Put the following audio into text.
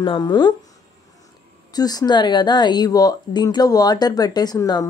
చూస్తున్నారు కదా, దీంట్లో వాటర్ పెట్టేసి ఉన్నాము.